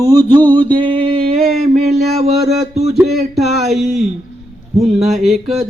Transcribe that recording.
रुजू दे मेल्यावर तुझे ठाई, पुन्हा एकदा.